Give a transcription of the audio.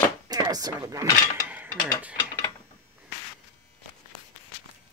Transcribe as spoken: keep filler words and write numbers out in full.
Oh, son of a gun. Alright.